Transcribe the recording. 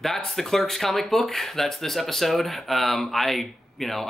That's the Clerks comic book. That's this episode. You know,